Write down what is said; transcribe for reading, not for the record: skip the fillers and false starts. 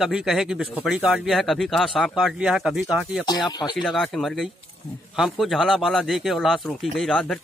कभी कहे कि बिस्खोपड़ी काट लिया है, कभी कहा सांप काट लिया है, कभी कहा कि अपने आप फांसी लगा के मर गई। हमको झाला बाला दे के और लाश रोकी गई। रात भर।